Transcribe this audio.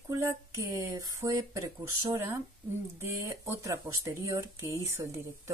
Película que fue precursora de otra posterior que hizo el director.